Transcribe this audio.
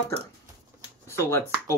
So let's